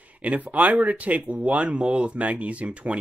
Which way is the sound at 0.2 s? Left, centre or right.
Right.